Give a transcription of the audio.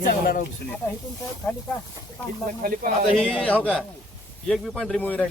आता ही हो का, एक बी पांढरी मुळी राहिली.